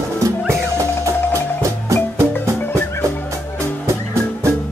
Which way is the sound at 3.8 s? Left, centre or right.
Right.